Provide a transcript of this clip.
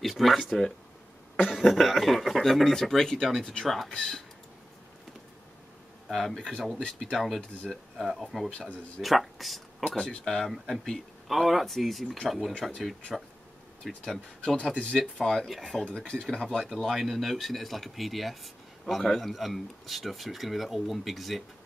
Is master it. Yeah. Then we need to break it down into tracks. Because I want this to be downloaded as off my website as a zip. Tracks. Okay. So it's MP. Oh, that's easy. We can do that, Track 1, track 2, track 3 to 10. So I want to have this zip file folder because it's going to have like the liner notes in it as like a PDF. And stuff. So it's going to be like all one big zip.